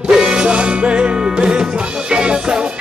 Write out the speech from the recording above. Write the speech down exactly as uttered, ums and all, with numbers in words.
Take charge, baby, time for yourself.